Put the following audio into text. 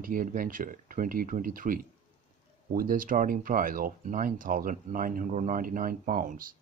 Adventure 2023 with a starting price of £9,999.